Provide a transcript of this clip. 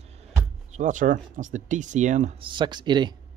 So that's her. That's the DCN 680.